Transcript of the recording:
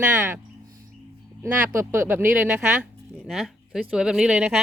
หน้าเปิดๆแบบนี้เลยนะคะนี่นะสวยๆแบบนี้เลยนะคะ